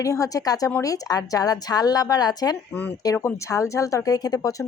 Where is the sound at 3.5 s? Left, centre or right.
Left.